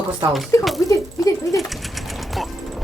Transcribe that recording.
Осталось. Тихо, уйди, уйди, уйди.